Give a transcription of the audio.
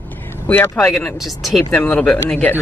We are probably going to just tape them a little bit when they get